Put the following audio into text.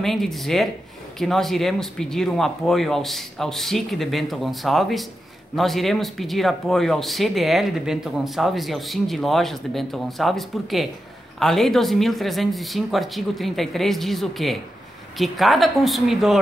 De dizer que nós iremos pedir um apoio ao SIC de Bento Gonçalves, nós iremos pedir apoio ao CDL de Bento Gonçalves e ao Sindilojas de Bento Gonçalves, porque a Lei 12.305, artigo 33, diz o quê? Que cada consumidor